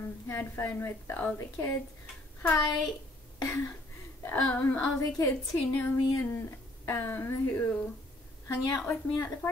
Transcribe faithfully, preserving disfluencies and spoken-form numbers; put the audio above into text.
Had fun with all the kids. Hi, um, all the kids who know me and um, who hung out with me at the party.